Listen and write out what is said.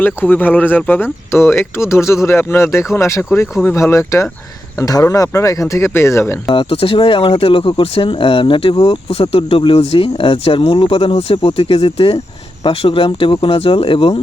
খুবই ভালো রেজাল্ট পাবেন। তো একটু ধৈর্য ধরে আপনারা দেখুন, আশা করি খুবই ভালো একটা ধারণা আপনারা এখান থেকে পেয়ে যাবেন। তো চাষি ভাই, আমার হাতে লক্ষ্য করছেন নাটিভো 75 WG, যার মূল উপাদান হচ্ছে প্রতি কেজিতে 500 গ্রাম টেবুকোনাজল এবং